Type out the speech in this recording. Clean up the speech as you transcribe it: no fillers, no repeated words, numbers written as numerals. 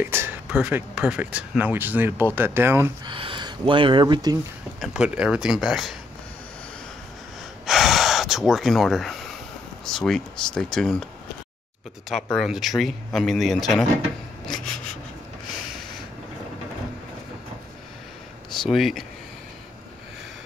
Perfect, perfect. Now we just need to bolt that down, wire everything, and put everything back to working order. Sweet, stay tuned. Put the topper on the tree, I mean the antenna. Sweet.